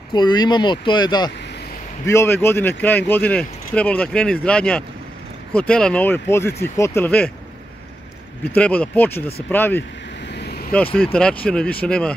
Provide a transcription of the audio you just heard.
Koju imamo, to je da bi ove godine, krajem godine, trebalo da krene izgradnja hotela na ovoj poziciji, Hotel V bi trebao da počne da se pravi. Kao što vidite, raščišćeno je, više nema.